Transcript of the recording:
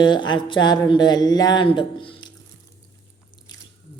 അച്ചാറുണ്ട്, എല്ലാം ഉണ്ട്.